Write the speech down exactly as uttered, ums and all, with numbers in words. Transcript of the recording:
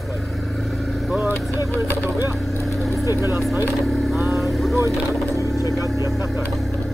But today we're in Segovia. We stayed here last night and we're going now to check out the Alcázar.